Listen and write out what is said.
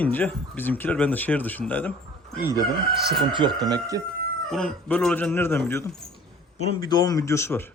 Deyince bizimkiler, ben de şehir dışındaydım. İyi dedim. Sıkıntı yok demek ki. Bunun böyle olacağını nereden biliyordum? Bunun bir doğum videosu var.